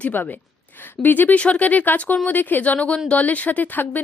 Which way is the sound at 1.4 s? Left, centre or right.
Left.